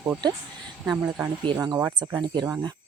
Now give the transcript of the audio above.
போட்டு நம்மளுக்கு அனுப்பிடுவாங்க, வாட்ஸ்அப்பில் அனுப்பிடுவாங்க.